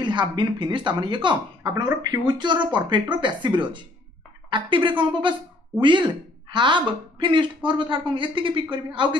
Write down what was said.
Have been finish. ତାମାନେ ଇଏ କ'ଣ ଆପଣଙ୍କର ଫ୍ୟୁଚର ପରଫେକ୍ଟର ପ୍ୟାସିଭରେ ଅଛି। ଆକ୍ଟିଭରେ କ'ଣ ହେବ? ବାସ୍ will have finished, verb third form, ଏତିକି ପିକ୍ କରିବେ ଆଉ।